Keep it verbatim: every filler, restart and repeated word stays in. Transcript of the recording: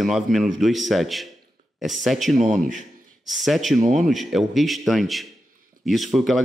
Dezenove menos dois, sete. É sete nonos. sete nonos é o restante. Isso foi o que ela